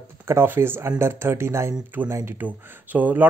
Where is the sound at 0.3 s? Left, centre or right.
Right.